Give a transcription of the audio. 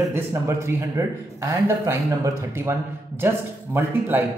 This number 300 and the prime number 31, just multiply.